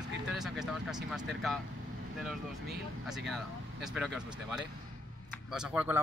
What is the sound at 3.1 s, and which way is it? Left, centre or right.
Speech, centre.